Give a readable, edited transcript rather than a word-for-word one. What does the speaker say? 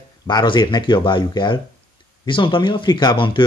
bár azért ne kiabáljuk el, viszont ami Afrikában